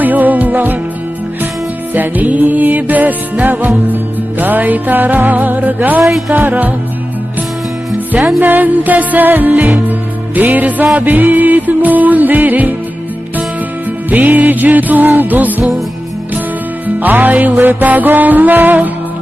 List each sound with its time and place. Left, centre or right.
0.0 s music: right
1.9 s music: right
6.0 s music: centre
6.3 s music: right
7.9 s music: right
14.1 s music: right
16.8 s music: right